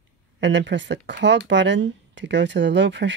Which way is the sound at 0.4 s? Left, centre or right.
Right.